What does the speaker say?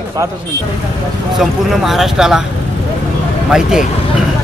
5 मिनिटं. संपूर्ण महाराष्ट्राला माहिती आहे.